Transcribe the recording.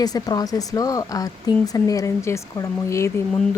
చేసే ప్రాసెస్లో ఆ థింగ్స్ అన్ని అరేంజ్ చేసుకోవడము, ఏది ముందు.